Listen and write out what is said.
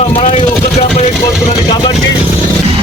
మన ఈ ఒక్క గ్రామ పంచాయతీ కోరుతున్నది. కాబట్టి.